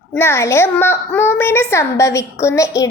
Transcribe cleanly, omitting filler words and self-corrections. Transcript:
4. മഅ്മൂമിന് സംഭവിക്കുന്ന.